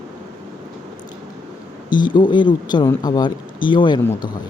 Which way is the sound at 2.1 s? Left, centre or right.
Centre.